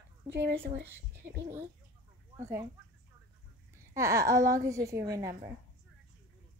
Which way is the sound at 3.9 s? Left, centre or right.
Centre.